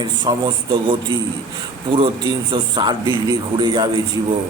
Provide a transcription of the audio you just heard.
সমস্ত গতি পুরো 360 ডিগ্রি ঘুরে যাবে জীবন।